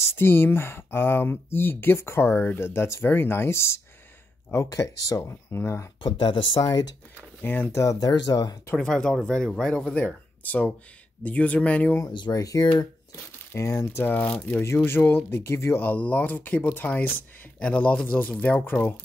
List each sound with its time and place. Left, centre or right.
0.2 s speech: left
4.6 s speech: left
6.0 s speech: left
6.6 s speech: left
7.4 s speech: left
7.7 s speech: left
8.1 s speech: left
8.7 s speech: centre
12.1 s speech: left
12.4 s speech: left
13.1 s speech: left